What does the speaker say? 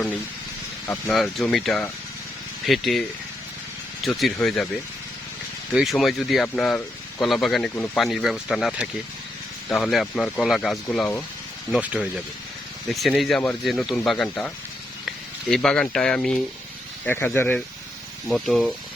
কারণেই আপনার জমিটা ফেটে চচির হয়ে যাবে। তো এই সময় যদি আপনার কলা বাগানে কোনো পানির ব্যবস্থা না থাকে, তাহলে আপনার কলা গাছগুলাও নষ্ট হয়ে যাবে। দেখছেন এই যে আমার যে নতুন বাগানটা, এই বাগানটায় আমি 1000-এর মতো।